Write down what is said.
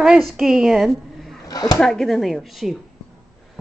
Trash can. Let's not get in there. Shoo.